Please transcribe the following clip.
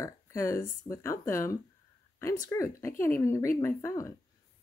because without them, I'm screwed. I can't even read my phone.